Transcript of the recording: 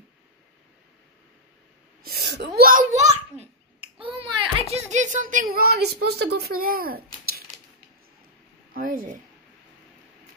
Whoa, what? Oh my, I just did something wrong. It's supposed to go for that. Where is it?